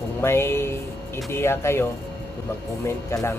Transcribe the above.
Kung may ideya kayo, mag-comment ka lang.